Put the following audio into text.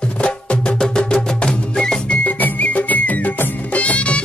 (no speech)